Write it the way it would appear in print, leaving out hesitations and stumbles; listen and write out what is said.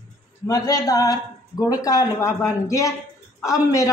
मज़ेदार गुड़ का हलवा बन गया। अब मेरा।